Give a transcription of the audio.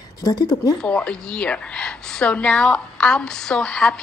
Chúng ta tiếp tục nhé. For a year. So now I'm so happy.